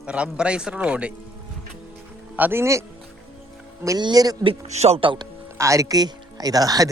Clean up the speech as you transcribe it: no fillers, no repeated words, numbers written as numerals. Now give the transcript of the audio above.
റബ്ബറൈസർ road, അതിന് വലിയൊരു big shout out ആർക്ക്? ഇതാ.